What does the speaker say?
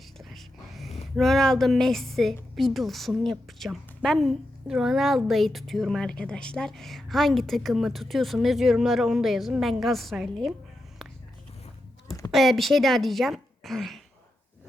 Ronaldo Messi videosunu yapacağım. Ben Ronaldo'yu tutuyorum arkadaşlar. Hangi takımı tutuyorsunuz yorumlara onu da yazın. Ben Galatasaraylıyım. Bir şey daha diyeceğim.